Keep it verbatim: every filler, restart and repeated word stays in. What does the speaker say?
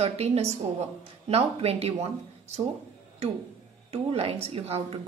thirteen is over. Now twenty-one. So two, two lines you have to